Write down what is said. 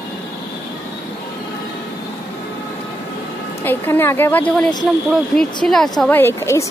এখানে আগেরবার যখন এসেছিলাম পুরো ভিড় ছিল, আর সবাই এই।